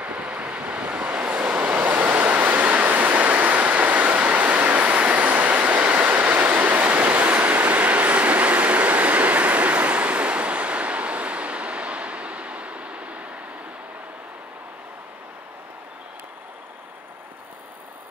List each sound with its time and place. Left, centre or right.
0.0 s vehicle: right
7.5 s train: right